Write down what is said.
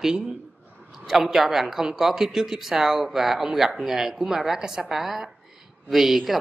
Kiến. Ông cho rằng không có kiếp trước kiếp sau, và ông gặp ngài Kumara Kassapa vì cái lòng.